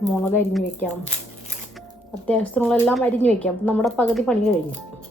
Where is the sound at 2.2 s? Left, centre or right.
Centre.